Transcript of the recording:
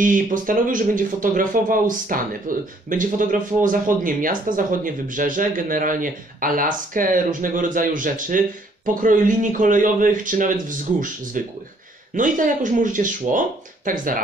I postanowił, że będzie fotografował Stany, będzie fotografował zachodnie miasta, zachodnie wybrzeże, generalnie Alaskę, różnego rodzaju rzeczy, pokroju linii kolejowych, czy nawet wzgórz zwykłych. No i tak jakoś mu życie szło, tak.